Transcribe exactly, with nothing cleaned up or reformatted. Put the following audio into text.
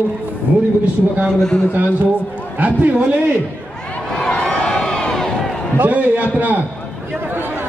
मुरी मुरी शुभकामना दिन चाहन्छौँ। ह्याप्पी होली, जय यात्रा।